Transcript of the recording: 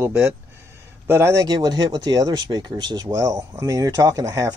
Little bit, but I think it would hit with the other speakers as well. I mean, you're talking a half.